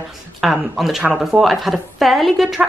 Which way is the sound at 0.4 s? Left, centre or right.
Centre.